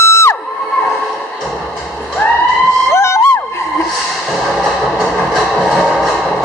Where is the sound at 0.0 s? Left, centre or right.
Left.